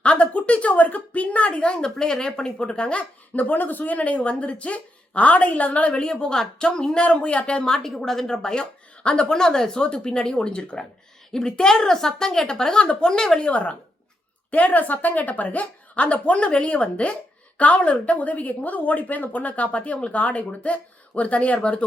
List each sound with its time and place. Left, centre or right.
0.0 s speech: left
1.7 s speech: centre
3.3 s a woman's voice: left
5.9 s speech: left
6.3 s a woman's voice: centre
7.0 s a woman's voice: left
7.6 s a woman's voice: centre
12.8 s speech: left
13.1 s a woman's voice: centre
13.4 s a woman's voice: left